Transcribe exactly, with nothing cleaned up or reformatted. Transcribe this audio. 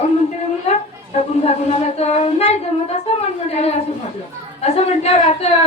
म्हणते रे म्हणलं, थकून भागून आला तर नाही जमत असं म्हण म्हणजे असं म्हटलं. असं म्हटल्यावर आता.